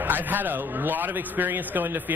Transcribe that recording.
I've had a lot of experience going to